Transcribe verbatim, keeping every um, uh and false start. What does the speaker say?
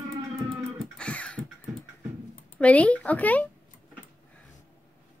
Ready? Okay.